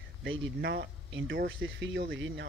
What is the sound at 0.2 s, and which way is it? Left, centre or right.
Speech, right.